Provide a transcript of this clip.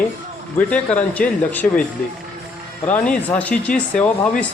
विटेकरांचे लक्ष वेधले. राणी झाशीची सेवाभावी.